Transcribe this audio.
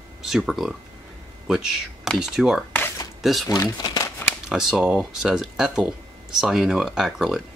super glue, which these two are. This one I saw says ethyl cyanoacrylate.